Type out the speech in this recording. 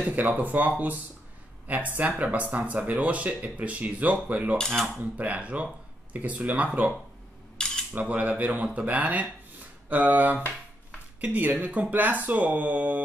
Che l'autofocus è sempre abbastanza veloce e preciso, quello è un pregio, perché sulle macro lavora davvero molto bene. Che dire, nel complesso.